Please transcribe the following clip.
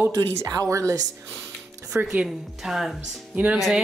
Through these hourless freaking times. You know what I'm saying?